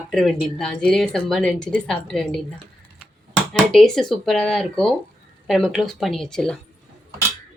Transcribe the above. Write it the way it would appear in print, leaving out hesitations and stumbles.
சாப்பிட்ற வேண்டியது தான். ஜீரக சம்பா நினச்சிட்டு சாப்பிட்ற வேண்டியது தான். ஆனால் டேஸ்ட்டு சூப்பராக தான் இருக்கும். இப்போ நம்ம க்ளோஸ் பண்ணி வச்சிடலாம்.